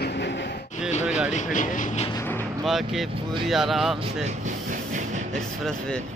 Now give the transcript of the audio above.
ये इधर गाड़ी खड़ी है, बाकी पूरी आराम से एक्सप्रेस वे।